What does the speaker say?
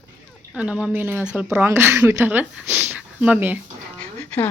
ನಮ್ಮ ಮಮ್ಮಿನ ಸ್ವಲ್ಪ wrong ಆಗಿಬಿಟ್ಟಾರ mummy.